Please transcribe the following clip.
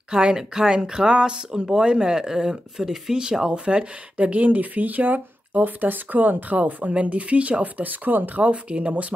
kein Gras und Bäume für die Viecher aufhält, da gehen die Viecher auf das Korn drauf. Und wenn die Viecher auf das Korn draufgehen, da muss man